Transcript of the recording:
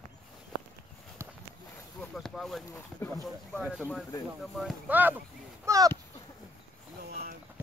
Focus for where you Bob! Bob!